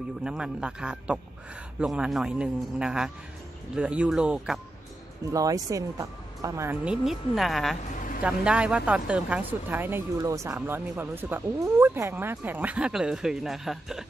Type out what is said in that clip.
อยู่น้ำมันราคาตกลงมาหน่อยหนึ่งนะคะ เหลือยูโรกับ100 เซนต์ประมาณนิดๆนะจำได้ว่าตอนเติมครั้งสุดท้ายในยูโร300มีความรู้สึกว่าอู้ยแพงมากแพงมากเลยนะคะ